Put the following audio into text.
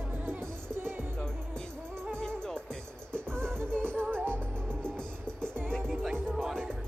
So he's still kicking. I think he's like Scottish or